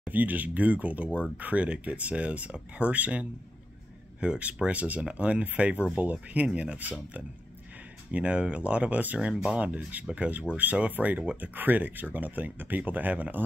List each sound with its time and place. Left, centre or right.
0.0 s speech: right
9.7 s speech: right